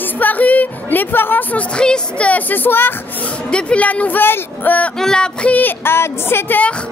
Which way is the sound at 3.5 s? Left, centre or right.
Centre.